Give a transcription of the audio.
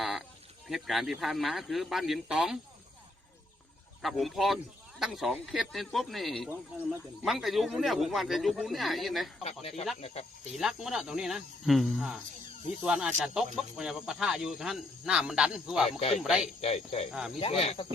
เหตุการณ์ที่ผ่านมาคือบ้านเวียงตอง กับผมพอตั้งสองเคสนี่ปุ๊บนี่ มันก็อยู่หมู่เนี่ย ผมว่าจะอยู่หมู่เนี่ยอีนะ ตีลัก นะครับ ตีลักหมดอะตรงนี้นะ มีส่วนอาจจะตกปุ๊บ มันจะปะทะอยู่ตรงนั้น น้ำมันดัน คือว่ามันขึ้นบ่ได้ ใช่ ใช่ มีส่วน เนี่ย